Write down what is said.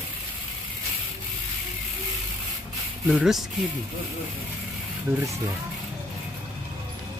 Lurus kiri. Lurus ya.